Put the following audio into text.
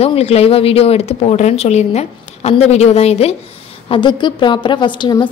உங்களுக்கு லைவாக வீடியோ எடுத்து போடுறேன்னு சொல்லியிருந்தேன். அந்த வீடியோ தான் இது. அதுக்கு ப்ராப்பராக ஃபஸ்ட்டு நம்ம